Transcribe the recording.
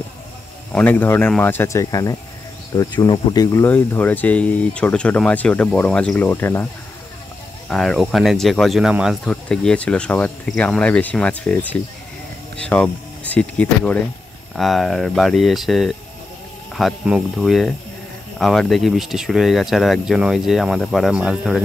অনেক ধরনের মাছ আছে এখানে। তো চুনোপুঁটিগুলোই ধরেছে, এই ছোট ছোট মাছই ওঠে, বড় মাছগুলো ওঠে না। আর ওখানে যে কজনা মাছ ধরতে গিয়েছিল সবার থেকে আমরাই বেশি মাছ পেয়েছি, সব সিটকিতে করে। আর বাড়ি এসে হাত মুখ ধুয়ে আবার দেখি বৃষ্টি শুরু হয়ে গেছে। আর একজন ওই যে আমাদের পাড়ার মাছ ধরে।